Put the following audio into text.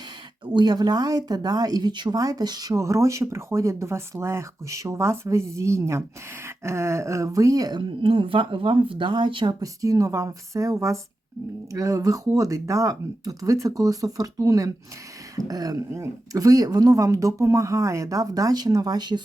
Уявляєте, да, і відчуваєте, що гроші приходять до вас легко, що у вас везіння, ну, вам вдача, постійно вам все у вас виходить. Да? От ви це колесо фортуни, воно вам допомагає, да? Вдача на вашій